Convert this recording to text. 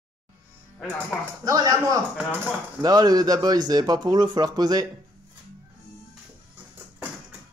Elle est à moi. Non, elle est à moi. Elle est à moi. Non, le Da Boys, c'est pas pour l'eau, faut la reposer.